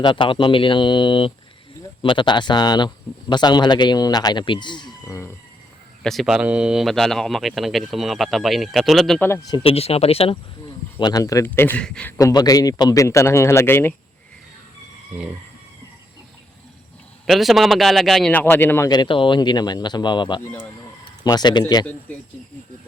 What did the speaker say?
Natatakot mamili ng matataas na ano. Basta ang mahalaga yung nakain ng feeds. Kasi parang madalang ako makita ng ganito mga patabain eh. Katulad dun pala, Sintojis nga pala isa no? 110. Kumbaga yun yung pambenta ng halaga yun eh. Ayan. Pero doon sa mga mag-aalaga niyo, nakuha din naman ganito o hindi naman, mas mababa. Hindi naman, no. Mga 70 yan. 70, 80 po.